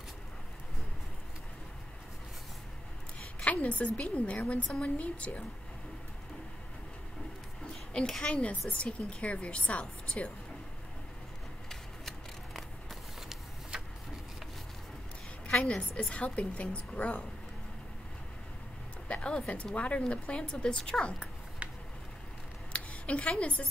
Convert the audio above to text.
Kindness is being there when someone needs you. And kindness is taking care of yourself, too. Kindness is helping things grow. The elephant's watering the plants with his trunk. And kindness is